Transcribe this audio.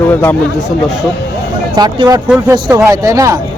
দাম বলতেছেন দর্শক। চারটি বার ফুল ফ্রেশ তো ভাই, তাই না?